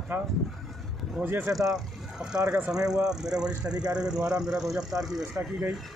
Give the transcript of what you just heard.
था, रोजे से था, अफ्तार का समय हुआ, मेरे वरिष्ठ अधिकारियों के द्वारा मेरा रोजा अफ्तार की व्यवस्था की गई।